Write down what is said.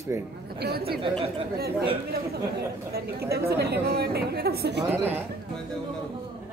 కింద కూర్చుంటే.